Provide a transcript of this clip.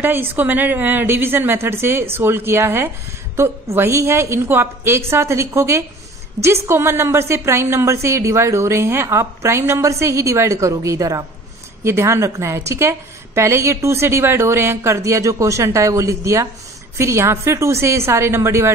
इसको मैंने division method से सोल्व किया है, तो वही है, इनको आप एक साथ लिखोगे। जिस कॉमन नंबर से, प्राइम नंबर से ये डिवाइड हो रहे हैं, आप प्राइम नंबर से ही डिवाइड करोगे इधर, आप ये ध्यान रखना है, ठीक है। पहले ये 2 से डिवाइड हो रहे हैं, कर दिया, जो क्वोशंट आए वो लिख दिया, फिर यहाँ फिर 2 से ये सारे नंबर डिवाइड।